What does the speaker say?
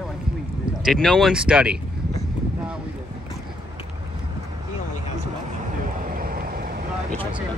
Did no one study? No, we didn't. He only has one. Which one's?